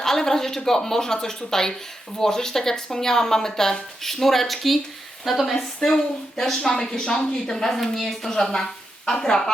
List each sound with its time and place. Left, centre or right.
0.0 s speech: centre